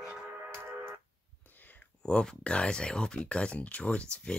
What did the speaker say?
Well, guys, I hope you guys enjoyed this video.